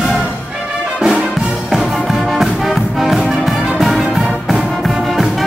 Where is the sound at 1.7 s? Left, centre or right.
Centre.